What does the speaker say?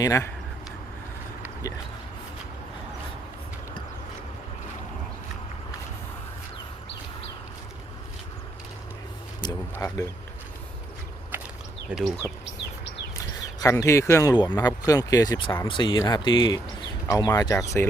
นี่นะ เดี๋ยวผมพาเดิน ไปดูครับ คันที่เครื่องหลวมนะครับ เครื่อง K13C นะครับ ที่เอามาจากเซ